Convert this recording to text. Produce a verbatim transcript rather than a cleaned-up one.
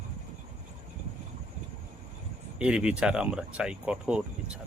এর বিচার আমরা চাই, কঠোর বিচার।